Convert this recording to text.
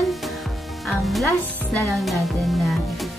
Ang last na lang natin na.